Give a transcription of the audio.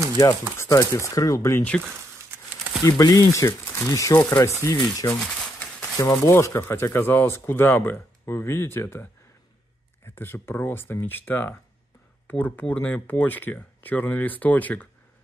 Я тут, кстати, вскрыл блинчик. И блинчик еще красивее, чем обложка, хотя казалось, куда бы. Вы видите это? Это же просто мечта. Пурпурные почки, черный листочек.